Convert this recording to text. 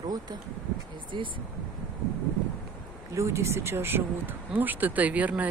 Ворота. И здесь люди сейчас живут. Может, это верная.